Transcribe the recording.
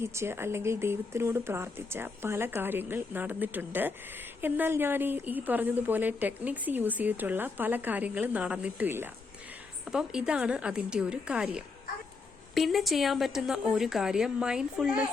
അല്ലെങ്കിൽ ദൈവത്തിനോട് പ്രാർത്ഥിച്ച പല കാര്യങ്ങൾ നടന്നിട്ടുണ്ട്. എന്നാൽ ഞാൻ ഈ പറഞ്ഞതുപോലെ ടെക്നിക്സ് യൂസ് ചെയ്തിട്ടുള്ള പല കാര്യങ്ങളും നടന്നിട്ടുമില്ല. അപ്പം ഇതാണ് അതിന്റെ ഒരു കാര്യം. പിന്നെ ചെയ്യാൻ പറ്റുന്ന ഒരു കാര്യം മൈൻഡ്ഫുൾനെസ്.